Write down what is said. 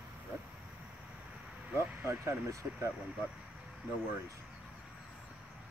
Right? Well, I kind of mishit that one, but no worries.